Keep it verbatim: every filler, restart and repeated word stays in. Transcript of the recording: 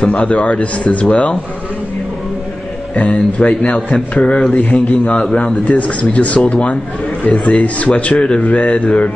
From other artists as well. And right now, temporarily hanging around the discs, we just sold one, is a sweatshirt, a red or